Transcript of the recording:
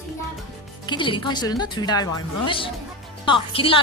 Kedilerin kaşlarında tüyler varmış. Ha, kediler.